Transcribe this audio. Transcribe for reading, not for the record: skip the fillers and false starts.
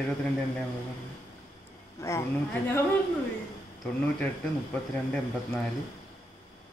72 98 98 32 84.